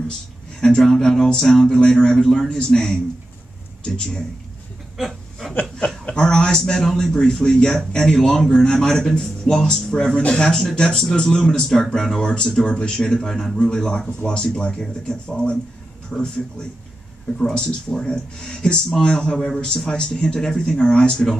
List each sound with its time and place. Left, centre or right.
0.6 s speech: centre
4.9 s a sound: centre
6.0 s speech: centre
19.3 s a man's voice: centre